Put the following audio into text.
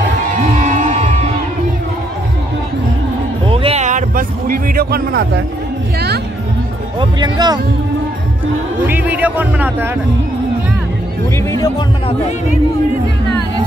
हो गया यार बस। पूरी वीडियो कौन बनाता है? क्या? ओ प्रियंका, पूरी वीडियो कौन बनाता है? पूरी वीडियो कौन बनाता है?